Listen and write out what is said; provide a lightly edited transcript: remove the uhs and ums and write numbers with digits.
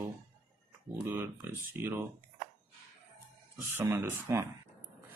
2 divided by 0 plus minus 1.